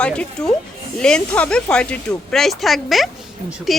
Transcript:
42 length হবে, 42। Price থাকবে।